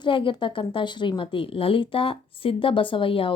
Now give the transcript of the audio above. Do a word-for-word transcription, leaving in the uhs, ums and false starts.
ಆಗಿರ್ತಕ್ಕಂಥ ಶ್ರೀಮತಿ ಲಲಿತಾ ಸಿದ್ದಬಸವಯ್ಯ.